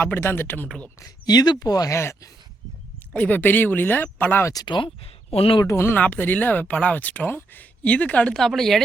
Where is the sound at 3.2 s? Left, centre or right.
Left.